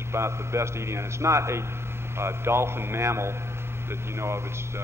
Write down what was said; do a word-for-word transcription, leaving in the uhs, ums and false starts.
About the best eating, and it's not a uh, dolphin mammal that you know of. It's uh,